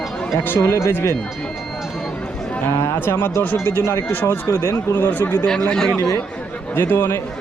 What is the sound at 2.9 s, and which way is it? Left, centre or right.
Speech, left.